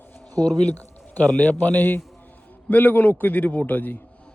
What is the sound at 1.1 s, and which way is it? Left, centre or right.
A man's voice, left.